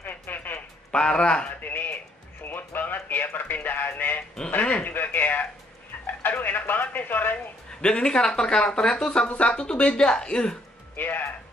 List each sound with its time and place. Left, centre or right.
0.0 s music: left
0.9 s speech: centre
1.6 s a sound: left
6.0 s chicken: left
7.8 s speech: centre
11.0 s music: left